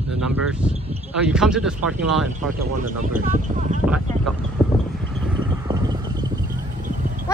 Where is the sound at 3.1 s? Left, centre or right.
Right.